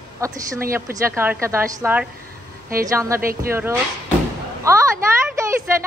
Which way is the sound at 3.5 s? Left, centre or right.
Centre.